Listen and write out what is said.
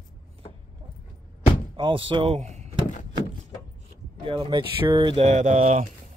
Also, you got to make sure that